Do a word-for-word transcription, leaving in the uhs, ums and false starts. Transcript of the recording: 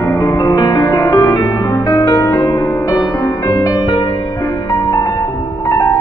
(no speech)